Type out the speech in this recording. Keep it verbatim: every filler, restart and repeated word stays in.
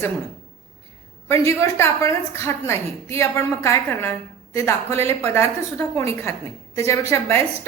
म्हणून. पण जी गोष्ट आपणच खात नाही ती आपण मग काय करणार? ते दाखवलेले पदार्थ सुद्धा कोणी खात नाही. त्याच्यापेक्षा बेस्ट.